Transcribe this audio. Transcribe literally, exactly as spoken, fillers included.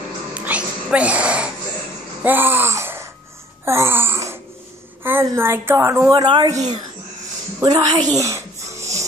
Oh my god, what are you? What are you?